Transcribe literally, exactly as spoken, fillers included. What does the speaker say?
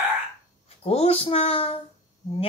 Вкусно!